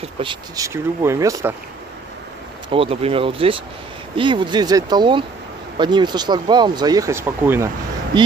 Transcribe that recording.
Практически в любое место. Вот, например, вот здесь. И вот здесь взять талон, поднимется шлагбаум, заехать спокойно. И